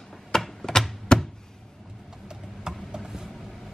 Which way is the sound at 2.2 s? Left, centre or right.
Centre.